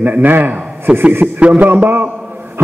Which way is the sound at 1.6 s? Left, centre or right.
Right.